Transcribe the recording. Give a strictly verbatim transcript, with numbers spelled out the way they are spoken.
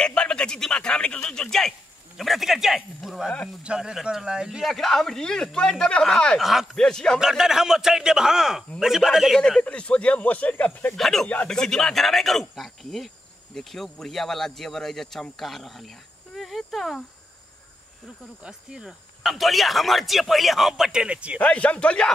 एक बार में कची दिमाग खराब नहीं करू, जुट जाए जबरदस्ती कर जाए। बुढ़वा दुनू झगड़े करला। एकरा हम रीढ़ तोड़ देबे हम आइ। बेसी हम गर्दन हम मोचड़ देब। हां बेसी बदलिए के सोझे मोसड़ के फेंक हटू, बेसी दिमाग खराब नहीं करू। काकी देखियो बुढ़िया वाला जेवर है जे चमका रहल है। वही तो रुको रुको अस्थिर रह। समतोलिया हमर छियै, पहिले हम पटेने छियै। है समतोलिया।